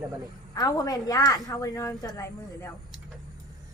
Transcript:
แล้วบัดนี้ เอาบ่แม่นญาติเฮาบ่ได้นอนจนหลายมื้อแล้ว